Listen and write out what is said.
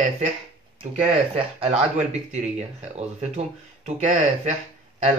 تكافح العدوى البكتيرية، وظيفتهم تكافح.